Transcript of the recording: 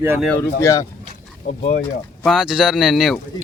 90 રૂપિયા. 5090.